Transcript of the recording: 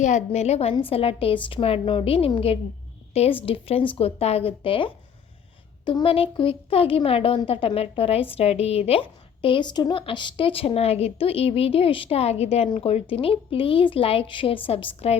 ಆದಮೇಲೆ ಒಂದು ಸಲ ಟೇಸ್ಟ್ ಮಾಡಿ ನೋಡಿ, ನಿಮಗೆ ಟೇಸ್ಟ್ ಡಿಫ್ರೆನ್ಸ್ ಗೊತ್ತಾಗುತ್ತೆ. ತುಂಬಾ ಕ್ವಿಕ್ಕಾಗಿ ಮಾಡೋವಂಥ tomato rice ready ಇದೆ. ಟೇಸ್ಟೂ ಅಷ್ಟೇ ಚೆನ್ನಾಗಿತ್ತು. ಈ ವಿಡಿಯೋ ಇಷ್ಟ ಆಗಿದೆ ಅಂದ್ಕೊಳ್ತೀನಿ. Please like, share, subscribe.